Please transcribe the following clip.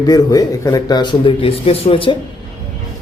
বের হয়ে এখানে একটা সুন্দর একটি স্পেস রয়েছে।